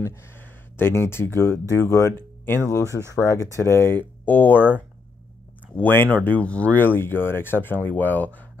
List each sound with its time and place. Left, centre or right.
0.0 s speech: left
5.8 s speech: left
6.8 s speech: left